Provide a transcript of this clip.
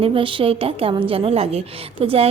অ্যানিভার্সারিটা কেমন যেন লাগে। তো যাই।